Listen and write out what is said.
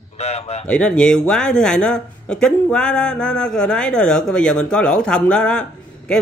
Vâng. Thì nó nhiều quá, thứ hai nó kín quá đó, nó ấy đó được. Bây giờ mình có lỗ thông đó đó. Cái.